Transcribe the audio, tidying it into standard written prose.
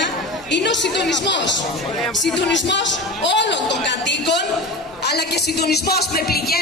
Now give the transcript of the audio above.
Είναι ο συντονισμός. Συντονισμός όλων των κατοίκων, αλλά και συντονισμός με πληγές.